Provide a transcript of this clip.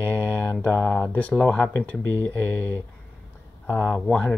And this load happened to be a 100.